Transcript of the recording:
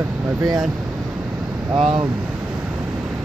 My van.